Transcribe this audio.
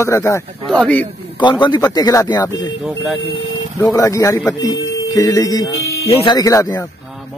रहता है। तो अभी कौन कौन सी पत्ते खिलाते हैं आप इसे? डोकड़ा की, हरी पत्ती, खिजड़ी की, यही सारी खिलाते हैं आप?